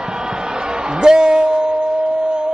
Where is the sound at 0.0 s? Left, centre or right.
Right.